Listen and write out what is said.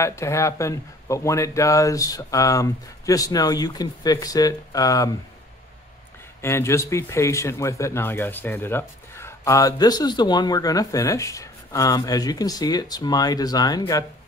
To happen, but when it does, just know you can fix it, and just be patient with it. Now I got to stand it up. This is the one we're going to finish. As you can see, it's my design. Got